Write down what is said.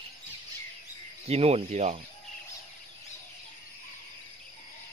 จีนูนพี่น้อง